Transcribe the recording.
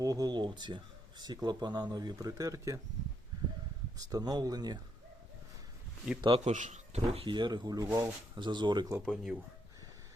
По головці всі клапана нові притерті, встановлені. І також трохи я регулював зазори клапанів.